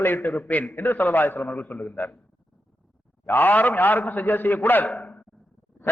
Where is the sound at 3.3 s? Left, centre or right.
Left.